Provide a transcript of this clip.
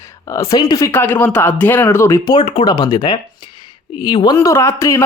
Scientific ಆಗಿರುವಂಥ ಅಧ್ಯಯನ ನಡೆದು ರಿಪೋರ್ಟ್ ಕೂಡ ಬಂದಿದೆ. ಈ ಒಂದು ರಾತ್ರಿ.